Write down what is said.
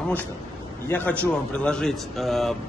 Потому что я хочу вам предложить.